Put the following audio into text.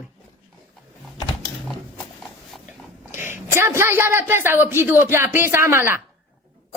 ကျားဖြန့်ရတဲ့ပိုက်ဆံကို ပြည်သူကို ပြန်ပေးစားမှာလား။